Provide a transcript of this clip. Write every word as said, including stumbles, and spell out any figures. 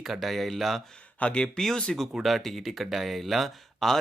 ಕಡ್ಡಾಯ ಇಲ್ಲ. ಹಾಗೆ ಪಿ ಯು ಸಿಗೂ ಕೂಡ T E T ಕಡ್ಡಾಯ ಇಲ್ಲ.